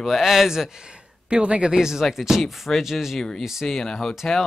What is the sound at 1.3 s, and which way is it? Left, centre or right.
Speech, right.